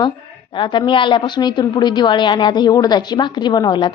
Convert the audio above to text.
तर आता मी आल्यापासून इथून पुढे दिवाळी आणि आता ही उडदाची भाकरी बनवायला.